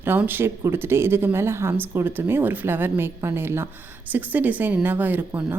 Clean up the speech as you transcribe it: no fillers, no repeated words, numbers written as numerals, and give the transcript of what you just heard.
Round shape கொடுத்துட்டு இதுக்கு மேலே ஹம்ஸ் கொடுத்துமே ஒரு ஃப்ளவர் மேக் பண்ணிடலாம். சிக்ஸ்த்து டிசைன் என்னவாக இருக்கும்னா,